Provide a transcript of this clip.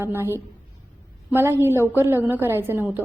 नाही. मलाही लवकर लग्न करायचं नव्हतं.